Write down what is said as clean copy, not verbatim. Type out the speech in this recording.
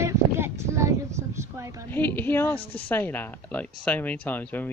Don't forget to like and subscribe. And He asked to say that like so many times when we.